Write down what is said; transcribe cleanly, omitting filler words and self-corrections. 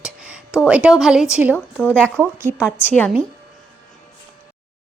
তো এটাও ভালোই ছিল। তো দেখো কি পাচ্ছি আমি।